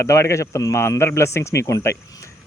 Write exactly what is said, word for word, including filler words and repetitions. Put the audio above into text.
పెద్దవాడిగా చెప్తున్నాను, మా అందరి బ్లెస్సింగ్స్ మీకు ఉంటాయి.